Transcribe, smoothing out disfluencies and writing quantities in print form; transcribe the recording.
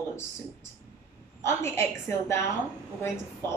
Follow suit. On the exhale down, we're going to follow.